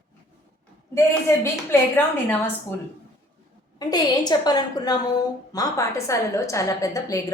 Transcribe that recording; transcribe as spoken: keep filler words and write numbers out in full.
There is a big playground in our school. అంటే ఏం చెప్పాలనుకున్నాము? మా పాఠశాలలో చాలా పెద్ద ప్లే.